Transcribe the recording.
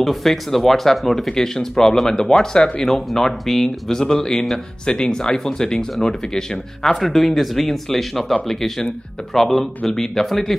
To fix the WhatsApp notifications problem and the WhatsApp, not being visible in settings, iPhone settings notification. After doing this reinstallation of the application, the problem will be definitely